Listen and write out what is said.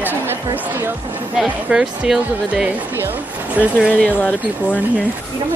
The first deals of the day. The first deals of the day. Deals. There's already a lot of people in here.